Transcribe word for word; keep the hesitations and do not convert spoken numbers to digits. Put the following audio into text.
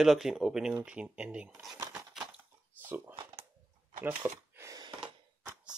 Clean Opening und Clean Ending. So. Na komm.